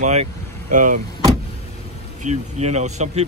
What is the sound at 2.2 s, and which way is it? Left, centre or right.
Speech, right.